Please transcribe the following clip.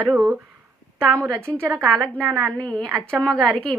తాము రచించిన కాలజ్ఞానాన్ని అచ్చమ్మ గారికి.